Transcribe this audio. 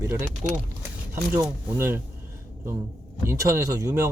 준비를 했고, 3종 오늘 좀 인천에서 유명한.